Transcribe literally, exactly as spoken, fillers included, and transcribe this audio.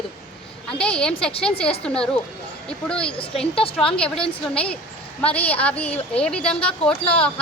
అంటే ఏం సెక్షన్స్ వేస్తున్నారు? ఇప్పుడు ఎంత స్ట్రాంగ్ ఎవిడెన్స్లు ఉన్నాయి, మరి అవి ఏ విధంగా కోర్టులో?